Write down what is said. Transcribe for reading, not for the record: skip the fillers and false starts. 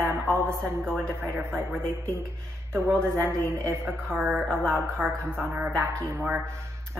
All of a sudden go into fight or flight where they think the world is ending if a loud car comes on, or a vacuum or a